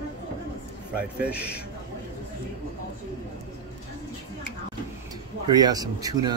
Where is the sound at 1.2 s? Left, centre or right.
Centre.